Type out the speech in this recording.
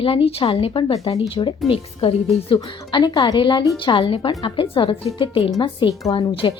કારેલાની છાલને પણ બધાની જોડે મિક્સ કરી દઈશું અને કારેલાની છાલને પણ આપણે સરસ રીતે તેલમાં શેકવાનું છે.